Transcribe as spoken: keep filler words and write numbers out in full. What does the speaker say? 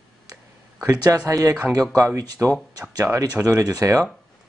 글자 사이의 간격과 위치도 적절히 조절해 주세요.